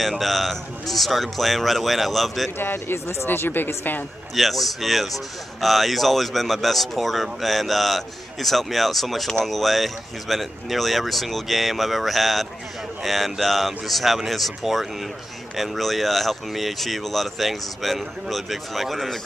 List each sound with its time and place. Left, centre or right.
0.0 s speech: centre
2.6 s speech: left
4.4 s speech: centre